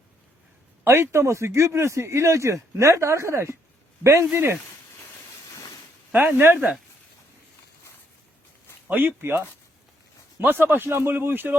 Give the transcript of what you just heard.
Ayıtlaması, gübresi, ilacı. Nerede arkadaş? Benzini. He nerede? Ayıp ya. Masa başından böyle bu işler.